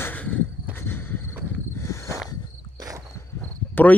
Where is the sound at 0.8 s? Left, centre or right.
Left.